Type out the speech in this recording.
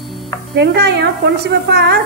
வெங்காயம் பொன் சிவப்பாக.